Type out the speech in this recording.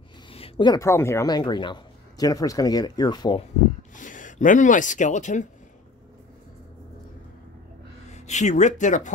We got a problem here. I'm angry now. Jennifer's going to get an earful. Remember my skeleton? She ripped it apart.